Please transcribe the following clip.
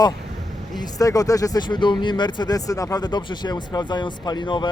I z tego też jesteśmy dumni. Mercedesy naprawdę dobrze się sprawdzają, spalinowe.